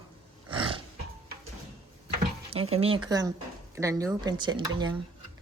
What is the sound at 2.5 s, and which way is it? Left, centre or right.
Speech, right.